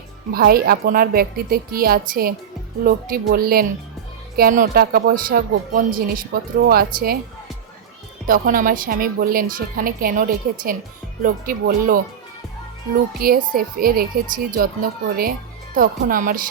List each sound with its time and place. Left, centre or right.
0.3 s speech: right
8.3 s speech: right
13.1 s speech: right